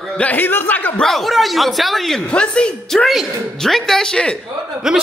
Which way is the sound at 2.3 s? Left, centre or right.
Left.